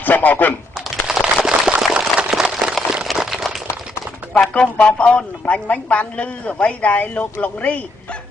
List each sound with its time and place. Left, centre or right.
0.0 s speech: left
1.0 s a sound: centre
4.3 s speech: centre